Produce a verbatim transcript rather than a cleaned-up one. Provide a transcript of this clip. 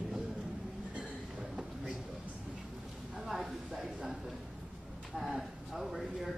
I'd like to say something. Uh, over a year.